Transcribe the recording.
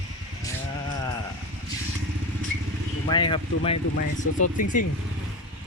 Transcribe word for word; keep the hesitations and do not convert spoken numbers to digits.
อ่า ตู้ไม้ครับตู้ไม้ตู้ไม้สดๆซิ่งๆ